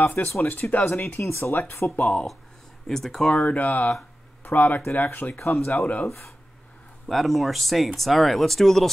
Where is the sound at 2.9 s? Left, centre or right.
Centre.